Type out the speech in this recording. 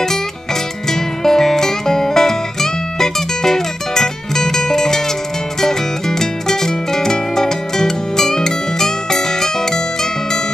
(no speech)